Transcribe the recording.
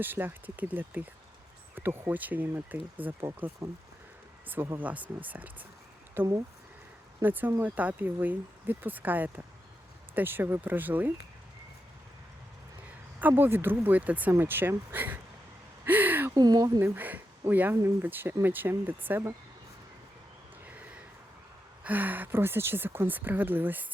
Шлях тільки для тих, хто хоче їм іти за покликом свого власного серця. Тому на цьому етапі ви відпускаєте те, що ви прожили, або відрубуєте це мечем, умовним, уявним мечем від себе, просячи закон справедливості.